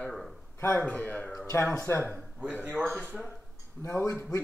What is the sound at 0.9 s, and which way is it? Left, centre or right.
Speech, left.